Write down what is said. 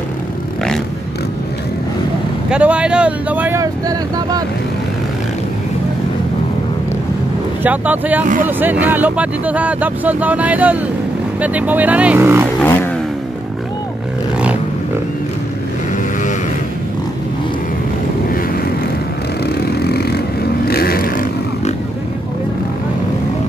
Kadua idol, the Warriors, Terence Dapat. Shout out sa iyang Pulsen nga lupad dito sa Dobson sa una idol. Pwede pawiran eh.